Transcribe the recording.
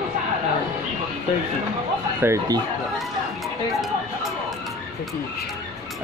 30. 30. 30. 30 each.